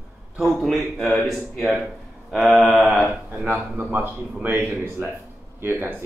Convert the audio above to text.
Totally disappeared, and not much information is left. Here you can see.